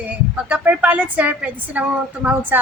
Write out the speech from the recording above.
Pagka per pallet, sir, pwede silang tumawag sa